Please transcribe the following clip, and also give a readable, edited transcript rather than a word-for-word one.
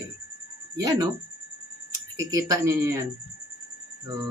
Yan, no? Nakikita niyo yan. So,